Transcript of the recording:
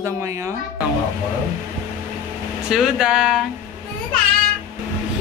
Da manhã. Tuda!